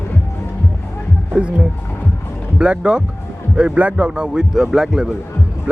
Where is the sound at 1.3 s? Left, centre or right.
Centre.